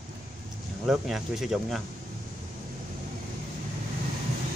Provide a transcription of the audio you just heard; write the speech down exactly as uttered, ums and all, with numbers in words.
Lướt nha, chưa sử dụng nha.